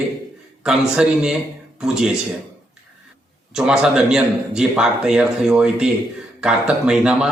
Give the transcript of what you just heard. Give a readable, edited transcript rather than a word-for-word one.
કંસરીને પૂજે છે. ચોમાસા દરમિયાન જે પાક તૈયાર થયો હોય તે કારતક મહિનામાં.